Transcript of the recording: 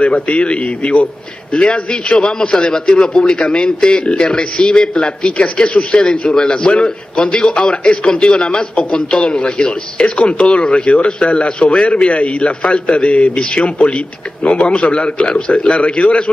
Debatir y digo... Le has dicho, vamos a debatirlo públicamente, te recibe, platicas, ¿qué sucede en su relación contigo? Ahora, ¿es contigo nada más o con todos los regidores? Es con todos los regidores, o sea, la soberbia y la falta de visión política, ¿no? Vamos a hablar claro, o sea, la regidora es